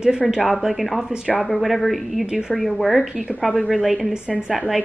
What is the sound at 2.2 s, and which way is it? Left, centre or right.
Speech, centre.